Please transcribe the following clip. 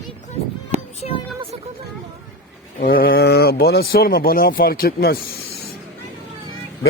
Kostümden bir şey oynamasak olur mu? Bana sorma, bana fark etmez.